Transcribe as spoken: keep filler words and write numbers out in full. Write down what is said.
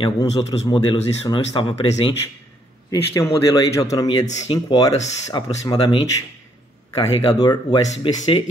Em alguns outros modelos isso não estava presente. A gente tem um modelo aí de autonomia de cinco horas aproximadamente, carregador U S B C.